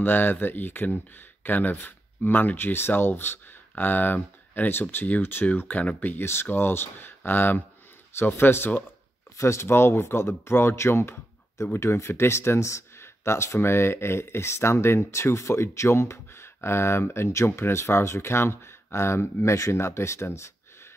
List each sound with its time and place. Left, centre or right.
0.0 s speech: left
9.4 s speech: left